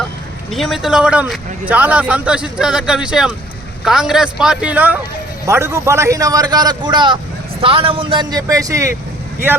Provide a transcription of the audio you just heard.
నియమితులవ్వడం చాలా సంతోషించదగ్గ విషయం. కాంగ్రెస్ పార్టీలో బడుగు బలహీన వర్గాలకు కూడా స్థానం ఉందని చెప్పేసి ఇవాళ.